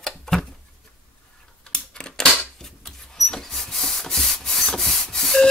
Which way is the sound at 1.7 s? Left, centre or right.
Centre.